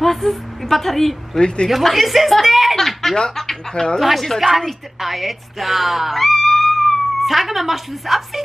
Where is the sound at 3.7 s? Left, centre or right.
Left.